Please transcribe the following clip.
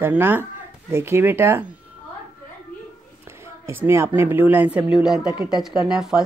करना। देखिए बेटा, इसमें आपने ब्लू लाइन से ब्लू लाइन तक ही टच करना है। फर्स्ट।